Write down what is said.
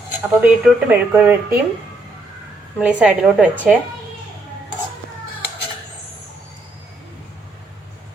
അപ്പോൾ ബീട്രൂട്ട് മെഴുക്കുപുരട്ടിയും നമ്മൾ ഈ സൈഡിലോട്ട് വെച്ചേ.